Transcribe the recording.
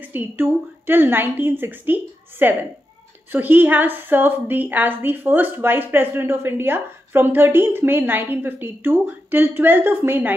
1962 till 1967. So he has served as the first Vice President of India from 13th May 1952 till 12th of May.